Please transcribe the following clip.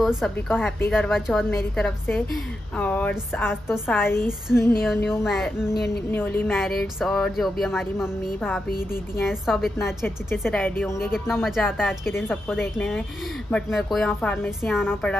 तो सभी को हैप्पी करवा चौथ मेरी तरफ से। और आज तो सारी न्यूली मैरिड्स और जो भी हमारी मम्मी भाभी दीदी हैं सब इतना अच्छे अच्छे से रेडी होंगे। कितना मज़ा आता है आज के दिन सबको देखने में। बट मेरे को यहाँ फार्मेसी आना पड़ा।